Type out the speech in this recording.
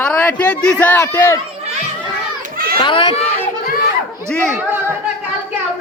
তারা টেট দিছে, টেট তারা জি। কালকে।